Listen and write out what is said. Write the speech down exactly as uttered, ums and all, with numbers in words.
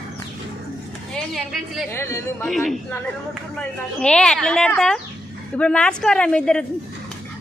ఏ అట్లా ఆడతావు? ఇప్పుడు మార్చుకోరా మీ ఇద్దరు.